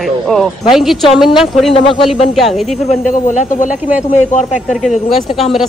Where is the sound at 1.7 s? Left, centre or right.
Left.